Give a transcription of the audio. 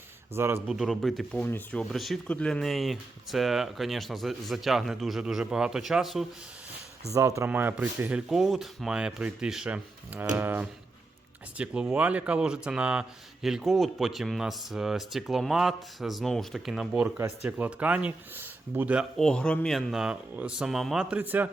Зараз буду робити повністю обрешітку для неї. Це, звісно, затягне дуже-дуже багато часу. Завтра має прийти гелькоут, має прийти ще стекловуаль, яка ложиться на гелькоут. Потім у нас стекломат, знову ж таки наборка стеклоткані. Буде огроменна сама матриця.